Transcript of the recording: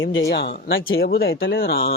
ఏం చెయ్యా, నాకు చేయబుద్ధి అయితలేదురా.